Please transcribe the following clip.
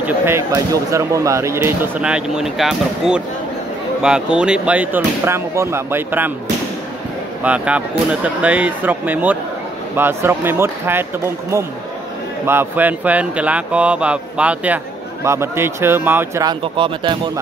ជា page បាទយកពិសេសបងប្អូនបាទរីករាយទស្សនាជាមួយនឹងការប្រកួតបាទគូនេះ3-5បងប្អូនបាទ3-5បាទការប្រកួតនៅទឹកដីស្រុកមេមត់បាទស្រុកមេមត់ខេត្តត្បូងឃ្មុំបាទ fan កីឡាករបាទបាល់ទះបាទបន្ទាយឈើមកច្រើនកកមែនតើបងប្អូន។